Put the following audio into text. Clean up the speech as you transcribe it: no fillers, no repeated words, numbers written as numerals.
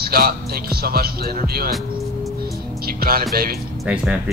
Scott, thank you so much for the interview, and keep grinding, baby. Thanks, man.